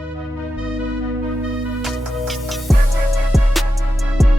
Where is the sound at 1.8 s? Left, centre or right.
Centre.